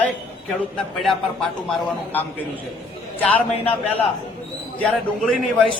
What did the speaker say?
ખેડૂતના પૈડા પર પાટું મારવાનું કામ કર્યું છે. 4 મહિના પહેલા જ્યારે ડુંગળીની વૈશ્વિક